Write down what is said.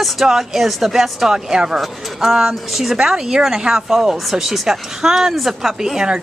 This dog is the best dog ever. She's about a year and a half old, so she's got tons of puppy energy.